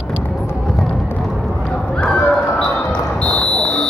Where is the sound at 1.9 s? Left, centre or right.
Centre.